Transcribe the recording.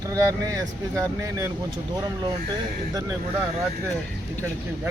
Collector గారిని, SP గారిని నేను కొంచెం దూరంలో ఉంటే ఇద్దరిని కూడా రాత్రే ఇక్కడికి.